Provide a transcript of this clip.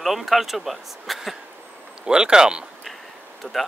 שלום Culture Buzz. Welcome. תודה.